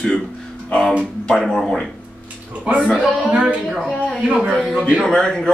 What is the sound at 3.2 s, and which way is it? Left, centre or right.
Speech, right.